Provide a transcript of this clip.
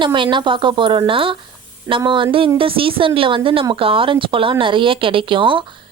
நம்ம என்ன பார்க்க போகிறோன்னா, நம்ம வந்து இந்த சீசனில் வந்து நமக்கு ஆரஞ்சு பழம் நிறைய கிடைக்கும்.